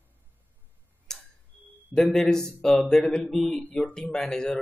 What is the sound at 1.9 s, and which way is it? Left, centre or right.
A man's voice, centre.